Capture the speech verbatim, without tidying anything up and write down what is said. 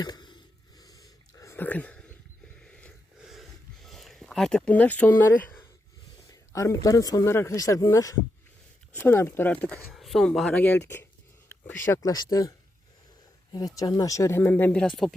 Bakın. Artık bunlar sonları. Armutların sonları arkadaşlar bunlar. Son armutlar artık. Sonbahara geldik. Kış yaklaştı. Evet canlar, şöyle hemen ben biraz toplayayım.